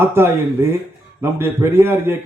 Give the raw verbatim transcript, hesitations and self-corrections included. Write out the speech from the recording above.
தாத்தா என்று நம்முடைய பெரியார் இயக்க.